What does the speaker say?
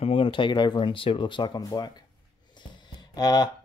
And we're going to take it over and see what it looks like on the bike.